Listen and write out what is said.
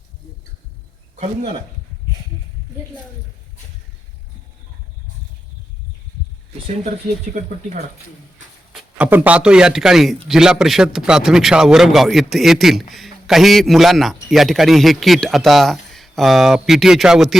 खालून जा ना. सेंटरची एक चिकटपट्टी काढा. आपण पाहतो या ठिकाणी जिल्हा परिषद प्राथमिक शाळा वरपगाव येथील काही मुलांना या ठिकाणी हे किट आता PTAच्या वतीने.